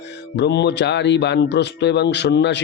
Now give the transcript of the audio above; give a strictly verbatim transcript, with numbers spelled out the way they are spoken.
ব্রহ্মচারী, বানপ্রস্থ এবং সন্ন্যাসী।